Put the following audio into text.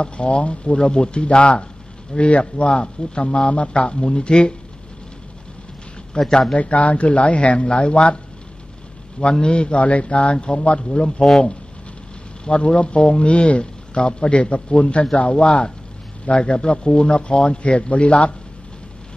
ของกุลบุตรธิดาเรียกว่าพุทธมามกะมูลนิธิ ก็จัดรายการขึ้นหลายแห่งหลายวัด วันนี้ก็รายการของวัดหัวลำโพง วัดหัวลำโพงนี้กับพระเดชพระคุณท่านเจ้าวาด ได้แก่พระครูนครเขตบริรักษ์